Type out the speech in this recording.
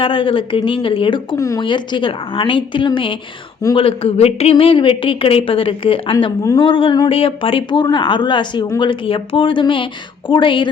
நீங்கள் எடுக்கும் முயற்சிகள் அனைத்திலுமே உங்களுக்கு வெற்றி மேல் வெற்றி கிடைப்பதற்கு அந்த முன்னோர்களுடைய பரிபூர்ண அருளாசி உங்களுக்கு எப்பொழுதுமே கூட.